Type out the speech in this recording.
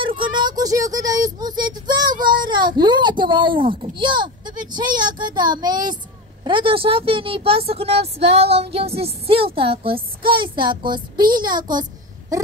Ceru, ka nākošajā gadā jūs būsiet vēl vairāk. Ļoti vairāk. Jā, tāpēc šajā gadā mēs, Radošā apvienība Pasaku nams, vēlam jums vissiltākos, skaistākos, mīļākos.